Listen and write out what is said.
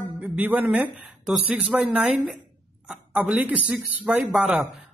B1 में, तो 6/9 / 6/12।